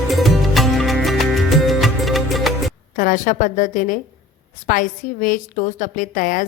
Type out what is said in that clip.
तर अशा पद्धतीने spicy veg toast आपले तयार.